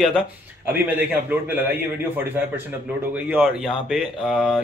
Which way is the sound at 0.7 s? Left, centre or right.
Centre.